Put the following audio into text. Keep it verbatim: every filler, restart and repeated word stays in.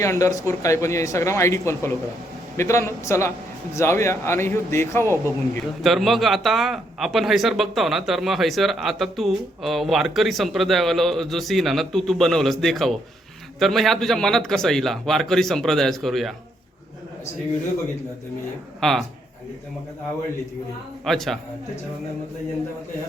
Underscore काय पण या इंस्टाग्राम I D पण फॉलो करा. मित्रांनो, चला जाऊया आणि ह्यो देखावा बघून घेऊ. तर मग आता आपण हैसर बघताव ना, तर मग हैसर आता तू अ, वारकरी संप्रदायावाला जो सीन आहे ना, तू तू बनवलंस देखावं, तर मग ह्या तुझ्या मनात कसा येईल वारकरी संप्रदायच करूया? असे व्हिडिओ बघितला होता मी एक. हां. आणि ते मला आवडली ती व्हिडिओ. अच्छा. त्याच्यावर म्हटलं यंदा म्हटलं ह्या.